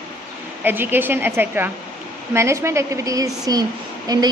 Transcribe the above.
education, etc. Management activity is seen in the